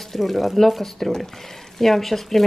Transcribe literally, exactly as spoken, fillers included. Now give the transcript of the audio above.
Кастрюлю, одну кастрюлю. Я вам сейчас примерно.